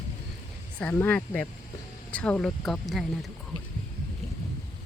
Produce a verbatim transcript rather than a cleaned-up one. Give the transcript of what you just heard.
สามารถแบบ เช่ารถกอล์ฟได้นะทุกคน